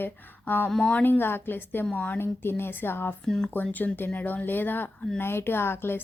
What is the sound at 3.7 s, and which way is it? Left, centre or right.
Speech, left.